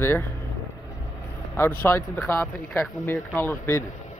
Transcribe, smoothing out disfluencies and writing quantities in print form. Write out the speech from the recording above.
Weer. Hou de site in de gaten, ik krijg nog meer knallers binnen.